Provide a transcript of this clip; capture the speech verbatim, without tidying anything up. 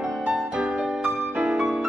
(no speech)